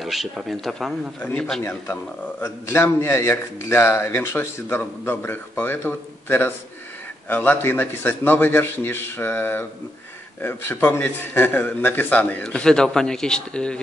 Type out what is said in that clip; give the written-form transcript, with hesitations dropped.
Wierszy, pamięta pan na pamięć? Nie pamiętam. Dla mnie, jak dla większości dobrych poetów, teraz łatwiej napisać nowy wiersz niż przypomnieć napisany już. Wydał pan jakieś